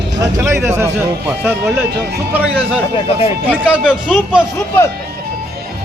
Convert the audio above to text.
Sir, ಚೆನ್ನಾಗಿದೆ sir. Sir sir, ಒಳ್ಳೆ super ಆಗಿದೆ ಸರ್. ಕ್ಲಿಕ್ ಆಗ್ಬೇಕು. Super super.